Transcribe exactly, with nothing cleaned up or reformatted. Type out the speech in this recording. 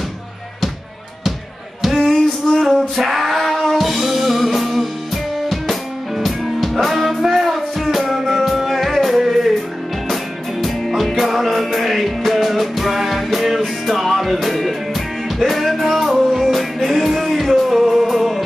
These little town blues are melting away. I'm gonna make a brand new start of it in old New York.